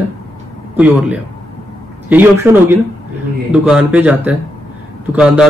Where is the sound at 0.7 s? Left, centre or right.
Centre.